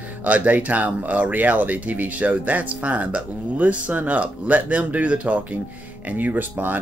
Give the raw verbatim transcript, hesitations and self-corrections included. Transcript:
a daytime uh, reality T V show. That's fine, but listen up. Let them do the talking and you respond.